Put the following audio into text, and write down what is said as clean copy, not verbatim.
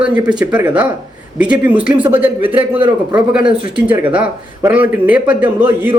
అని చెప్పేసి చెప్పారు కదా. బీజేపీ ముస్లిం సమాజానికి వ్యతిరేకంగా ఒక ప్రోపగాండాను సృష్టించారు కదా. మరి అలాంటి నేపథ్యంలో ఈ